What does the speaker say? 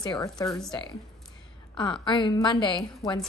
Or Thursday. I mean Monday, Wednesday.